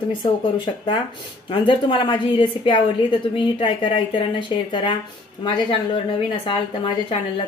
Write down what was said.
तुम्ही सर्व करू शकता. आणि जर तुम्हाला माझी ही रेसिपी आवडली तर तुम्ही ही ट्राय करा, इतरांना शेअर करा. माझ्या चॅनलवर नवीन असाल तर माझ्या चॅनलला